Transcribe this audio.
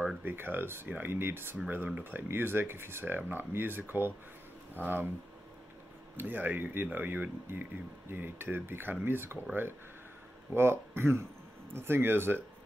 Because you need some rhythm to play music. If you say I'm not musical, yeah, you need to be kind of musical, right? Well, the thing is that